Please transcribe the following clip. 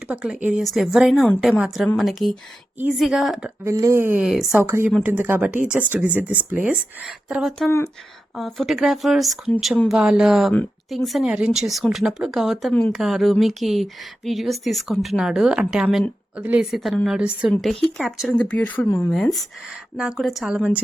చుట్టుపక్కల ఏరియాస్లో ఎవరైనా ఉంటే మాత్రం మనకి ఈజీగా వెళ్ళే సౌకర్యం ఉంటుంది కాబట్టి just visit this place. తర్వాత ఫోటోగ్రాఫర్స్ కొంచెం వాళ్ళ థింగ్స్ అని అరేంజ్ చేసుకుంటున్నప్పుడు గౌతమ్ ఇంకా రూమీకి వీడియోస్ తీసుకుంటున్నాడు. అంటే ఆమె వదిలేసి తను నడుస్తుంటే he capturing the beautiful moments. నాకు కూడా చాలా మంచి.